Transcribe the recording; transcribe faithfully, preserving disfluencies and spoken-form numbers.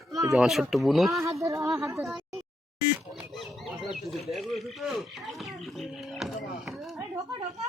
এই যে আমার ছোট্ট বুনু। আমার হাত ধরো, আমার হাত ধরো।